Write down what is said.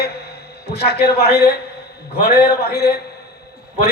পোশাকের বাহিরে, ঘরের বাহিরে।